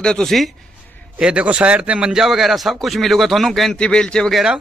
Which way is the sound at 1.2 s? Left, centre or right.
Centre.